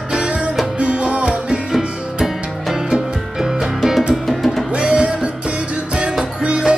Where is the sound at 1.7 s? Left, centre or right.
Centre.